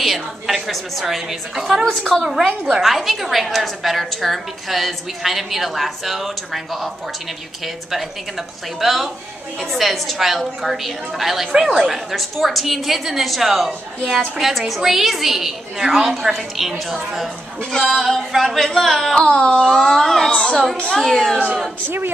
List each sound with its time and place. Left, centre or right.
0.0 s a woman's voice: centre
1.9 s speech: centre
2.7 s a woman's voice: centre
17.6 s speech: centre
17.8 s a woman's voice: centre
19.1 s speech: centre
19.7 s speech: centre